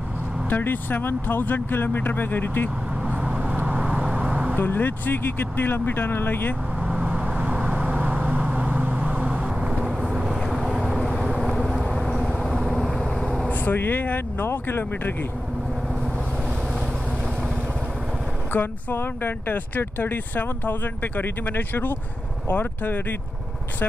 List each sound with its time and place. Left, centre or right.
0.5 s speech: left
3.3 s vehicle: right
4.6 s speech: left
6.8 s vehicle: right
9.7 s vehicle: centre
11.3 s vehicle: centre
13.5 s speech: left
18.5 s speech: left